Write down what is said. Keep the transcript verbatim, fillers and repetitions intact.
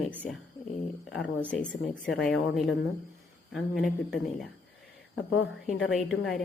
മാക്സിയാണ്. ഈ അറുപത് size maxi റയോണിലൊന്നും അങ്ങനെ കിട്ടുന്നില്ല. അപ്പോൾ ഇതിന്റെ റേറ്റും കാര്യം.